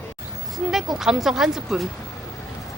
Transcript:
순댓국 감성 한 스푼.